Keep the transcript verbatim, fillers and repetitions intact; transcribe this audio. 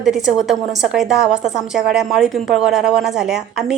पद्धतीचं होतं, म्हणून सकाळी दहा वाजताच आमच्या गाड्या माळी पिंपळगावला रवाना झाल्या. आम्ही.